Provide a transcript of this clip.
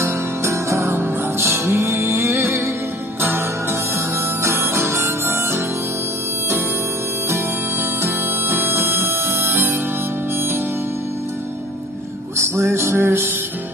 Помолчи. Услышишь.